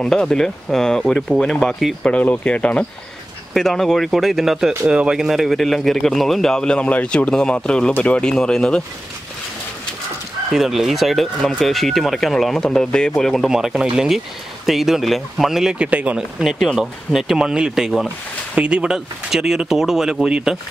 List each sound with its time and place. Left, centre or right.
0.0 s speech: centre
2.0 s speech: centre
3.5 s speech: centre
10.5 s speech: centre
13.5 s speech: centre
16.2 s speech: centre